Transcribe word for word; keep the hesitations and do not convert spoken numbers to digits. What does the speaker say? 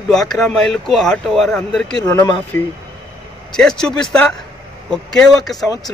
డ్వాక్రా మహిళలకు, ఆటో వారు అందరికీ రుణమాఫీ చేసి చూపిస్తా. ఒకే ఒక్క సంవత్సరం.